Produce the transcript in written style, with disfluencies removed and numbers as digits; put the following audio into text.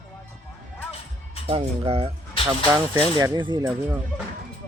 ตั้งก็ท่ามกลางแสงแดดจั่งซี้แหละพี่น้อง